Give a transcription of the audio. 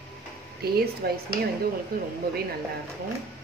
Taste வைஸ்மே வந்து உங்களுக்கு ரொம்பவே நல்லாயிருக்கும்.